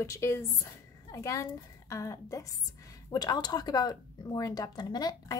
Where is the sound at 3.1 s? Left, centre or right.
Left.